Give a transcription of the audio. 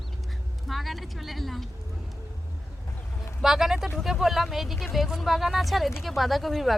বাগানে চলে এলাম। বাগানে তো ঢুকে পড়লাম, এইদিকে বেগুন বাগান আছে আর এদিকে বাঁধাকপির বাগান।